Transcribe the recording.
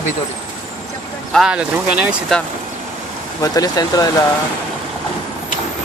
Capitolio. Ah, lo tenemos que venir a visitar. El Capitolio está dentro de la.